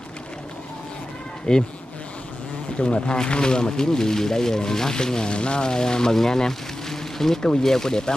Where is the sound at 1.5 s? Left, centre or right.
Centre.